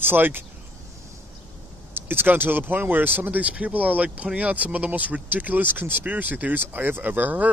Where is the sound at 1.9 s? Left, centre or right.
Right.